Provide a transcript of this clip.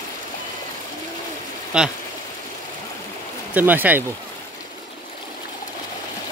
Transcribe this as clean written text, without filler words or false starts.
啊，再迈下一步。